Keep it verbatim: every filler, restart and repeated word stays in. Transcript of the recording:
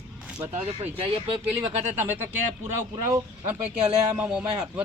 બતાવજો પૈસા. એ પે- પેલી વખતે તમે તો કે પુરાવો પુરાવો અને પછી કે અલે આમાં મોમાએ હાથમાં.